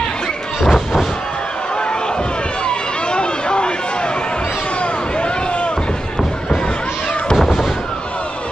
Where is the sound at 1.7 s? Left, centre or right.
Left.